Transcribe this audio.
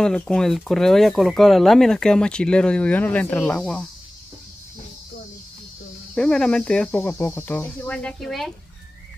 Con el corredor ya colocado las láminas queda más chilero, digo, ya no le entra el agua. Primeramente es poco a poco todo. Es igual de aquí, ve.